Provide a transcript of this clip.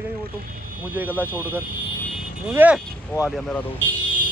गए वो तो मुझे अकेला छोड़कर। मुझे वो आ लिया मेरा दोस्त।